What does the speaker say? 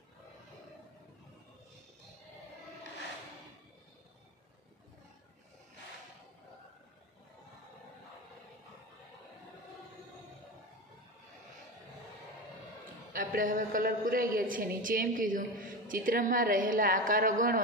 આપણે હવે કલર પૂરાઈ ગયા છે. નીચે એમ કીધું, ચિત્રમાં રહેલા આકારો ગણો.